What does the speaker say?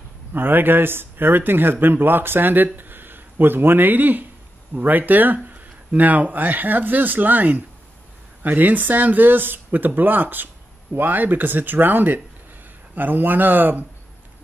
All right, guys, everything has been block sanded with 180 right there. Now I have this line. I didn't sand this with the blocks. Why? Because it's rounded. I don't want to